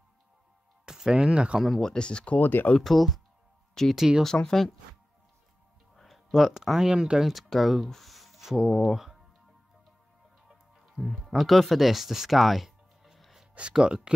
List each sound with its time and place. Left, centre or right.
0.8 s music: centre
1.2 s speech: right
1.8 s speech: centre
2.3 s speech: left
2.8 s speech: centre
5.9 s speech: centre
7.2 s speech: centre
7.9 s a sound: centre
8.6 s speech: centre
8.9 s music: centre
10.5 s music: centre
11.2 s speech: centre
13.7 s speech: right